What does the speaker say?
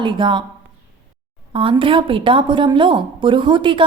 ఆంధ్ర పిఠాపురంలో పురుహూతిక.